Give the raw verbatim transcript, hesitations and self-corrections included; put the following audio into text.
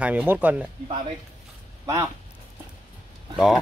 hai mươi mốt cân đấy. Đi vào đây. Vào. Đó.